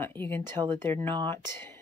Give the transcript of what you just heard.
You can tell that they're not